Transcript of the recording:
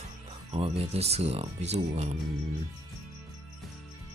Rồi bây giờ tôi sửa ví dụ.